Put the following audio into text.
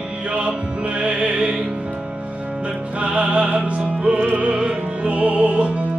Are playing, the candles are burning low.